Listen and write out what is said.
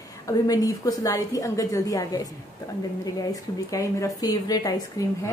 अभी मैं नीव को सुला रही थी, अंगद जल्दी आ गए, तो अंगद मेरे लिए आइसक्रीम लेके आए, मेरा favourite ice cream है।